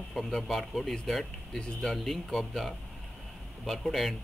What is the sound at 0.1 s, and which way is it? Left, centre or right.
Speech, centre.